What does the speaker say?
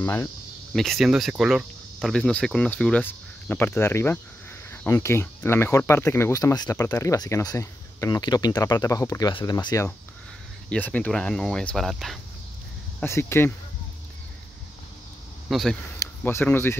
Mal, mixteando ese color, tal vez, no sé, con unas figuras en la parte de arriba. Aunque la mejor parte que me gusta más es la parte de arriba, así que no sé. Pero no quiero pintar la parte de abajo porque va a ser demasiado. Y esa pintura no es barata. Así que, no sé, voy a hacer unos diseños.